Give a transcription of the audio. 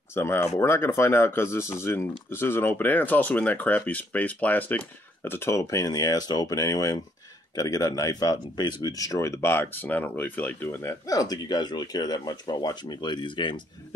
Somehow, but we're not going to find out because this isn't open, and it's also in that crappy space plastic. That's a total pain in the ass to open anyway. Got to get that knife out and basically destroy the box, and I don't really feel like doing that. I don't think you guys really care that much about watching me play these games.